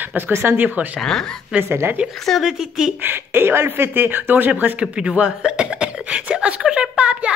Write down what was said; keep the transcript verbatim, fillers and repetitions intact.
Parce que samedi prochain, mais c'est l'anniversaire de Titi et il va le fêter, donc j'ai presque plus de voix. C'est parce que j'ai pas bien.